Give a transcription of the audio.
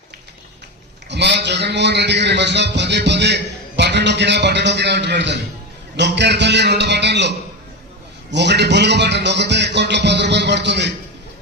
అమ్మా, జగన్మోహన్ రెడ్డి గారి మధ్యన పదే పదే బటన్ నొక్కినా బటన్ నొక్కినా అంటున్నాడు తల్లి. నొక్కాడు తల్లి రెండు బటన్లు. ఒకటి బొలుగు బటన్ నొక్కితే అకౌంట్లో 10 రూపాయలు పడుతుంది.